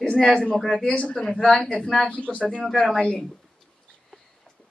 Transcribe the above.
Της Νέας Δημοκρατίας από τον Εθνάρχη Κωνσταντίνο Καραμανλή.